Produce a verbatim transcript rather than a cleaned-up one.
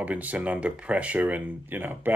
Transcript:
Robinson under pressure and, you know,